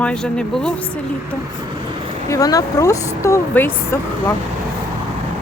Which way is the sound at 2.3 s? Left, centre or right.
Centre.